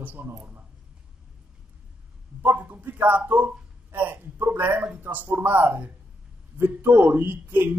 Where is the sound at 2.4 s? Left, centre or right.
Right.